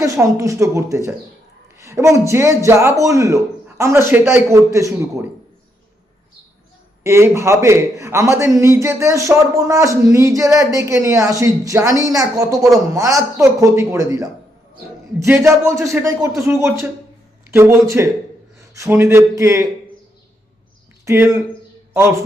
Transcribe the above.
সন্তুষ্ট করতে চাই এবং যে যা বলল আমরা সেটাই করতে শুরু করি। এইভাবে আমাদের নিজেদের সর্বনাশ নিজেরা ডেকে নিয়ে আসি, জানি না কত বড় মারাত্মক ক্ষতি করে দিলাম। যে যা বলছে সেটাই করতে শুরু করছে। কেউ বলছে শনিদেবকে তেল।